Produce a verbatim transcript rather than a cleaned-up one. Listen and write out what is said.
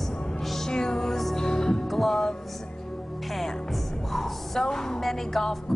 Shoes, gloves, pants. So many golf.